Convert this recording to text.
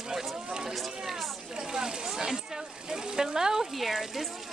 And so below here, this